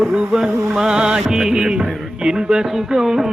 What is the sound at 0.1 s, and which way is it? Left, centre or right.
Music, right.